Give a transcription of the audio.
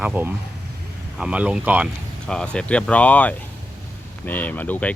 ครับผม เอามาลงก่อนก็เสร็จเรียบร้อย นี่มาดูใก